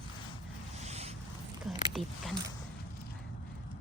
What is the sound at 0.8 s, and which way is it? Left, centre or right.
Zipper, centre.